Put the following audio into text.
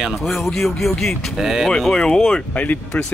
Oi, o Gui, o Gui, o Gui. Tipo, oi, oi, oi. Aí ele percebeu.